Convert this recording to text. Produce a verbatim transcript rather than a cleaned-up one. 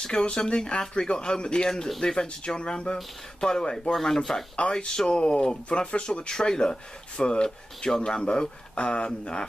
Or something after he got home at the end of the events of John Rambo. By the way, boring random fact, I saw, when I first saw the trailer for John Rambo, um,